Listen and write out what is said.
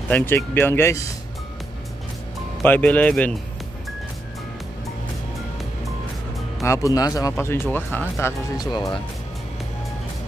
Time check bihaun, guys. 5:11. Hapun na, sa' mapasu in suga, ha? Taas pa sin suga, ba?